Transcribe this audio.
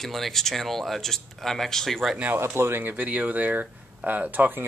Linux channel. I'm actually right now uploading a video there talking